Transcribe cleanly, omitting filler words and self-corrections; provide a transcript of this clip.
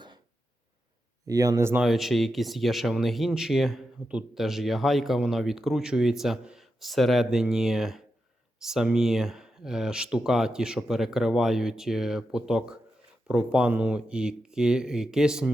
Я не знаю, чи якісь є ще в них інші. Тут теж є гайка, вона відкручується. Всередині самі штука, ті, що перекривають поток пропану і кисню.